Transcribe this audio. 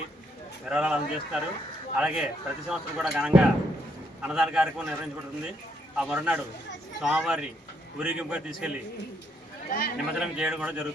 విరాళాలు అందజేస్తారు. అలాగే ప్రతి సంవత్సరం కూడా ఘనంగా అన్నదాన కార్యక్రమం నిర్వహించబడుతుంది. ఆ మరునాడు స్వామివారిని ఊరేగింపుగా తీసుకెళ్లి నిమజ్జనం చేయడం కూడా జరుగుతుంది.